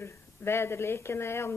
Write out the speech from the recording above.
Väderleken är, om.